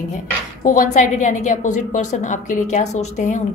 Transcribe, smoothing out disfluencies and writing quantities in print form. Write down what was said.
है। वो one sided यानी कि अपोजिट पर्सन आपके लिए क्या सोचते हैं, उनकी।